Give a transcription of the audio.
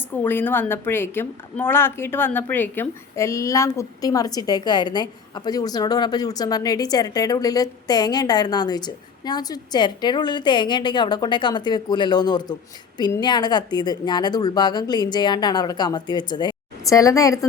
സ്കൂളിൽ നിന്ന് വന്നപ്പോഴേക്കും, മോളാക്കിയിട്ട് വന്നപ്പോഴേക്കും എല്ലാം കുത്തി മറിച്ചിട്ടേക്കായിരുന്നേ. അപ്പോൾ ജൂഡ്സനോട് പറഞ്ഞപ്പോൾ ജൂഡ്സൺ പറഞ്ഞു, എടി ചിരട്ടയുടെ ഉള്ളിൽ തേങ്ങ ഉണ്ടായിരുന്നാന്ന് ചോദിച്ചു. ഞാൻ ചോദിച്ചു, ചിരട്ടയുടെ ഉള്ളിൽ തേങ്ങ ഉണ്ടെങ്കിൽ അവിടെ കൊണ്ടേ കമത്തി വെക്കൂലല്ലോ എന്ന് ഓർത്തു. പിന്നെയാണ് കത്തിയത്. ഞാനത് ഉൾഭാഗം ക്ലീൻ ചെയ്യാണ്ടാണ് അവിടെ കമത്തി വെച്ചത്. ചില നേരത്ത്.